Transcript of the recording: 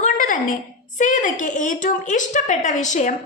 അതുകൊണ്ട് തന്നെ സീതയ്ക്ക് ഏറ്റവും ഇഷ്ടപ്പെട്ട വിഷയം